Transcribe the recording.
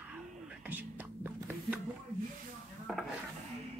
Ricochet.